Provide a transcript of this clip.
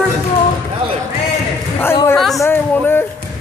I ain't know you had the name on there.